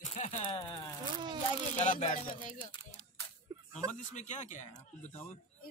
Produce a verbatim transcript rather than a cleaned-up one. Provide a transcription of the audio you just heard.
चलो बैठ जाओ। मोहम्मद, इसमें क्या क्या है, आपको बताओ।